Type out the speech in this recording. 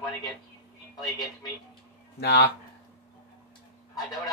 Want to play against me? Nah. I don't.